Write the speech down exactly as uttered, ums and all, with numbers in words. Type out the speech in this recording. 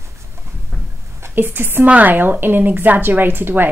Is to smile in an exaggerated way.